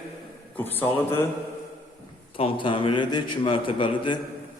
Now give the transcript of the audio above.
Kupsalıdır. Tam təmirlidir, 2 mərtəbəlidir.